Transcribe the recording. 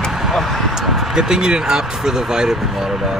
Good thing you didn't opt for the vitamin water bottle.